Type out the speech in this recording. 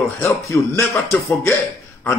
Help you never to forget. And